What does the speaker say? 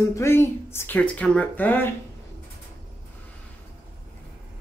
3, security camera up there.